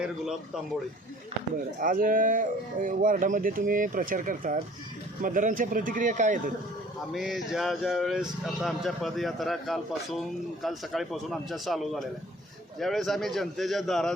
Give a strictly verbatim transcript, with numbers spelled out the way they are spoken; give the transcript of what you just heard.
गुलाब तांबोळे. बरं, आज अ, वार्डामध्ये तुम्ही प्रचार करतात, मतदारांच्या प्रतिक्रिया काय येतात? आम्ही ज्या ज्या वेळेस आता आमच्या पदयात्रा कालपासून, काल सकाळीपासून आमच्या चालू झालेल्या आहे. ज्यावेळेस आम्ही जनतेच्या दारात.